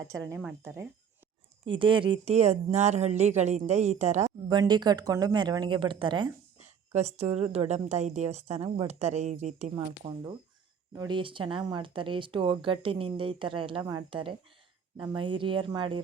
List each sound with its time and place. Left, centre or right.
0.3 s speech: centre